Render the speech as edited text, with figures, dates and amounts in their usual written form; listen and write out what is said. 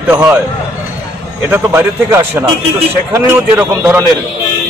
হয়, এটা তো বাইরে থেকে আসে না, কিন্তু সেখানেও যেরকম ধরনের।